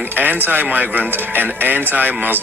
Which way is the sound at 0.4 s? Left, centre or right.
Right.